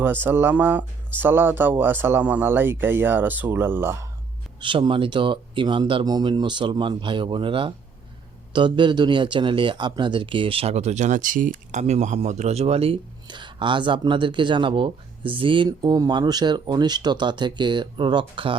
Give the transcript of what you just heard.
ওয়াসাল্লামা সালাতা ওয়া সালামান আলাইকা ইয়া রাসূলুল্লাহ। সম্মানিত ইমানদার মুমিন মুসলমান ভাই ও বোনেরা, তদবির দুনিয়া চ্যানেলে আপনাদেরকে স্বাগত জানাচ্ছি। আমি মোহাম্মদ রজব আলী। আজ আপনাদেরকে জানাবো জিন ও মানুষের অনিষ্টতা থেকে রক্ষা।